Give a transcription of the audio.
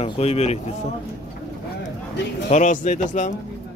Qo'yib bering desa. Tarozisini aytasizlarmi?